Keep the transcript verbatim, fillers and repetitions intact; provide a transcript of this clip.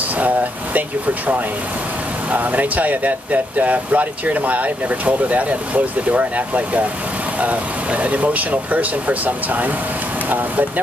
Uh, thank you for trying. Um, and I tell you, that, that uh, brought a tear to my eye. I've never told her that. I had to close the door and act like a, uh, an emotional person for some time. Um, but never.